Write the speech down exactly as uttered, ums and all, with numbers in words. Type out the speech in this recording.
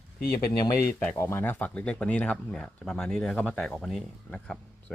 ที่ยังเป็นยังไม่แตกออกมานะฝักเล็กๆแบบนี้นะครับเนี่ยจะประมาณนี้เลยก็มาแตกออกมานี้นะครับ